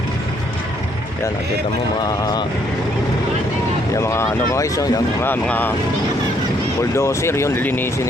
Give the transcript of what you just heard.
Yan, nakita mo mga ano mga guys, oh, yan, mga bulldozer yun, lilinisin.